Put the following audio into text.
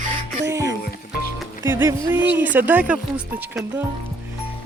Олень, ти бачиш? Ти дивися, дай капусточка, да.